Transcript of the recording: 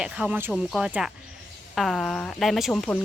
เข้ามาชมก็จะ ได้มาชมผล